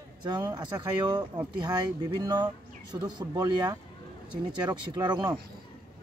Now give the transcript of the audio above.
Chwng asa khaio omtwi hai bibhinno sudu football ya chini cherok siklarokno.